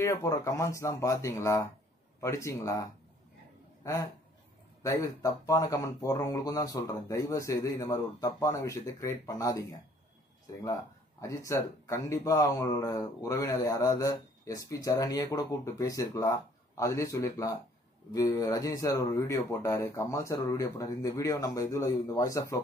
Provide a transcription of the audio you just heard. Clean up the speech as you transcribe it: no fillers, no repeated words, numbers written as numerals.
கீழே போடுற கமெண்ட்ஸ்லாம் பார்த்தீங்களா, படிச்சீங்களா? தயவு தப்பான கமெண்ட் போடுறவங்களுக்கும் தான் சொல்றேன், தயவு செய்து இந்த மாதிரி ஒரு தப்பான விஷயத்தை கிரியேட் பண்ணாதீங்க, சரிங்களா? அஜித் சார் கண்டிப்பா அவங்களோட உறவினர் யாராவது எஸ்பி சரணியே கூட கூப்பிட்டு பேசியிருக்கலாம், அதுலயே சொல்லியிருக்கலாம். ரஜினி சார் ஒரு வீடியோ போட்டாரு, கமல் சார் ஒரு வீடியோ போட்டாரு. இந்த வீடியோ நம்ம இதுல இந்த வாய்ஸ் ஆஃப்